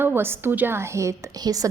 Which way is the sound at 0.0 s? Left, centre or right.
Right.